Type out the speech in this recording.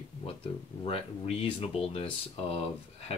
What the reasonableness of